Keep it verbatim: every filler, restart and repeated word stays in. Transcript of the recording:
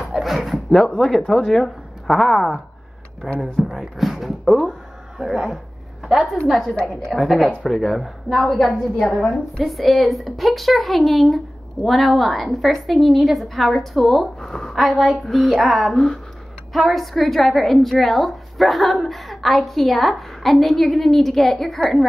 Sideways. Nope, look, it told you. Haha. Brandon is the right person. Ooh. Okay. That's as much as I can do. okay. I think that's pretty good. Now we gotta do the other ones. This is picture hanging one oh one. First thing you need is a power tool. I like the um, power screwdriver and drill from IKEA. And then you're gonna need to get your curtain